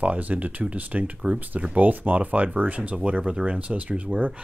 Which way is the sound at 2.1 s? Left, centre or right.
Right.